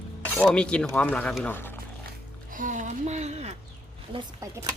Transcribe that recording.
โอ้มีกลิ่นหอมแล้วครับพี่น้อง หอมมากรสสปาเกต